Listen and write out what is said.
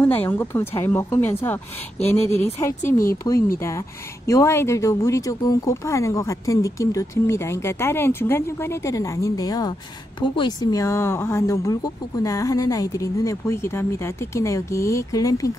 너무나 연거품 잘 먹으면서 얘네들이 살찜이 보입니다. 요 아이들도 물이 조금 고파하는 것 같은 느낌도 듭니다. 그러니까 다른 중간중간 애들은 아닌데요. 보고 있으면 아, 너 물 고프구나 하는 아이들이 눈에 보이기도 합니다. 특히나 여기 글램핑크.